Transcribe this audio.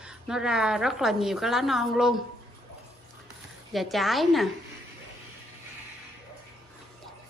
Nó ra rất là nhiều cái lá non luôn. Và trái nè.